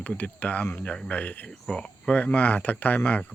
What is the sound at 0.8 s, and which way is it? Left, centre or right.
Speech, centre.